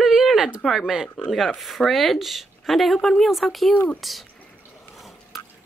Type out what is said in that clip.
The internet department. We got a fridge. Hyundai Hope on Wheels, how cute.